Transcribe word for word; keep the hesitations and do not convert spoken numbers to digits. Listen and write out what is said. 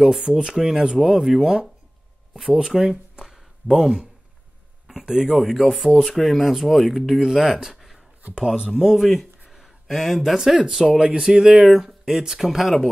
Go full screen as well if you want. Full screen. Boom. There you go. You go full screen as well. You could do that. You could pause the movie, and that's it. So like you see there, it's compatible.